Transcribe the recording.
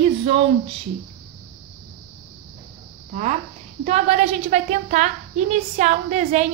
Horizonte, tá? Então, agora a gente vai tentar iniciar um desenho.